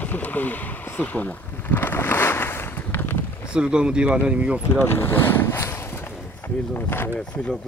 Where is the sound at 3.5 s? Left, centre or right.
Centre.